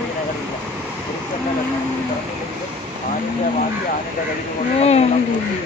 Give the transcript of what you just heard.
ആനകളില്ല. കുറുക്കന്റെ ലക്ഷണത്തിൽ പറഞ്ഞില്ലെങ്കിലും ആനിന്റെ ബാക്കി ആനന്റെ കഴിവ് കൊണ്ട്.